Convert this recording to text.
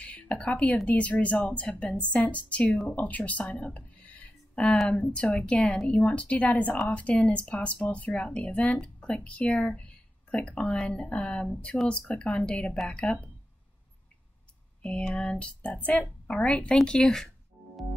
A copy of these results have been sent to UltraSignup. So again, you want to do that as often as possible throughout the event. Click here, click on Tools, click on Data Backup, and that's it. All right, thank you.